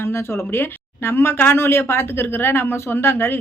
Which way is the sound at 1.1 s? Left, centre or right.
Left.